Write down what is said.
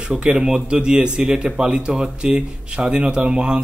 শোকের মধ্য দিয়ে সিলেটে পালিত হচ্ছে স্বাধীনতার মহান।